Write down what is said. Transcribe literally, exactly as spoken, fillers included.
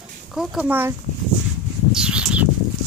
Gucke mal.